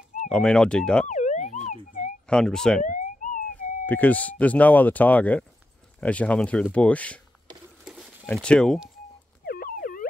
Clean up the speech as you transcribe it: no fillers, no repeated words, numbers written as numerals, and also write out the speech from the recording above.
I mean, I'd dig that. Yeah, you dig that. 100%. Because there's no other target as you're humming through the bush until.